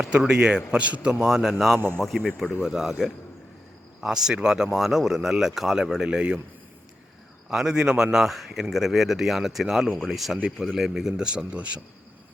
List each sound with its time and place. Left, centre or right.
0.2 s a man's voice: centre
1.2 s speech: centre
4.0 s speech: centre
7.5 s speech: centre
8.7 s speech: centre